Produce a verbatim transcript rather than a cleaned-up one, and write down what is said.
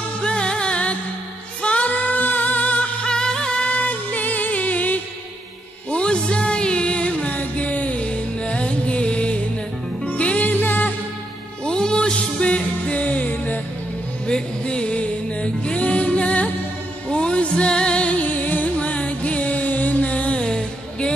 حبك فرحني، وزي ما جينا جينا جينا، ومش بإيدينا بإيدينا جينا، وزي ما جينا.